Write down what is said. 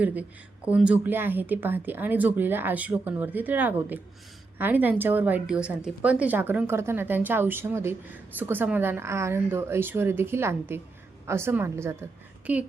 फिरते, कोण झोपले आहे ते पाहते आणि झोपलेल्या आळशी लोकांवरती ते रागवते आणि त्यांच्यावर वाईट दिवस आणते. पण ते जागरण करताना त्यांच्या आयुष्यामध्ये सुखसमाधान, आनंद, ऐश्वर देखील आणते असं मानलं जातं की.